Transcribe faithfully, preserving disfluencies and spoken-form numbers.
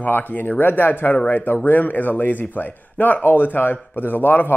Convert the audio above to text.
Hockey, and you read that title right, the rim is a lazy play. Not all the time, but there's a lot of